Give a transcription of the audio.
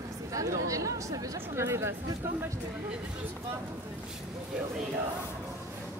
Mais là, ça veut dire qu'on arrive à.